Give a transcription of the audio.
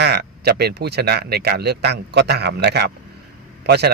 จะเป็นผู้ชนะในการเลือกตั้งก็ตามนะครับ เพราะฉะนั้น